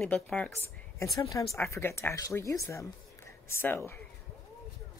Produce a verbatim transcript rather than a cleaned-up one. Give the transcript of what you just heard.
Bookmarks, and sometimes I forget to actually use them. So.